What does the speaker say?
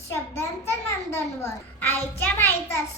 शब्दांचं नंदनवन. आईच्या माईचा.